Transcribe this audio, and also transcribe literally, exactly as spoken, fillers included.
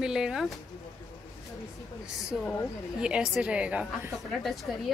मिलेगा। सो, ये ऐसे रहेगा। आप कपड़ा टच करिए।